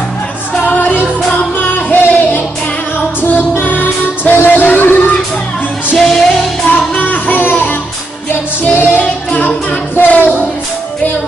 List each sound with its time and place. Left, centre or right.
0.7 s music: left
3.5 s music: left
5.9 s music: centre
6.7 s music: left